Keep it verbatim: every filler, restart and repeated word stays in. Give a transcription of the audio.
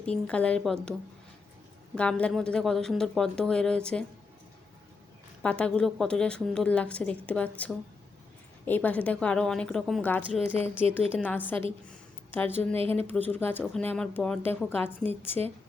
Pink কালারের পদ্ম। গামলার মধ্যে দেখো কত সুন্দর পদ্ম হয়ে রয়েছে। পাতাগুলো কতটা সুন্দর লাগছে দেখতে পাচ্ছ। এই পাশে দেখো আরো অনেক রকম গাছ রয়েছে, যেহেতু এটা নার্সারি তার জন্য এখানে প্রচুর গাছ। ওখানে আমার বর দেখো গাছ নিচ্ছে।